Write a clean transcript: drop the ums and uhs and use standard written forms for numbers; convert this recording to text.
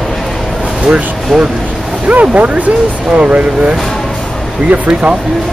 Where's Borders? You know where Borders is? Oh, right over there. We get free coffee?